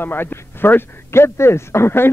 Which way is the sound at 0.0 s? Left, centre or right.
Left.